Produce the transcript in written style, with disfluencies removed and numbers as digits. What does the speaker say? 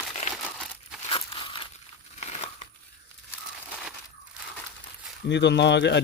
ഇനി ഇതൊന്നാകെ.